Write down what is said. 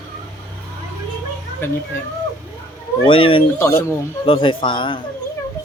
แบบนี้แพง โอ้ยนี่มัน ต่อชั่วโมง รถไฟฟ้า